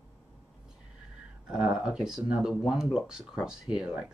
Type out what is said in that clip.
Okay, so now the 1 blocks across here like